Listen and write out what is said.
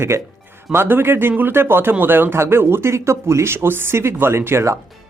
থেকে। মাধ্যমিকের দিনগুলোতে পথে মোতায়েন থাকবে অতিরিক্ত পুলিশ ও সিভিক ভলেন্টিয়াররা।